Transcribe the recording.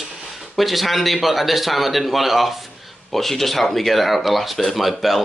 Which is handy, but at this time I didn't want it off. But she just helped me get it out the last bit of my belt.